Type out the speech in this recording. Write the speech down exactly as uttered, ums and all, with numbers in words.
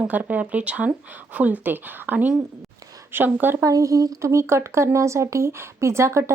शंकरपाळी आपली छान फुलते. आणि शंकरपाळी ही तुम्ही कट करण्यासाठी पिझ्झा कटर.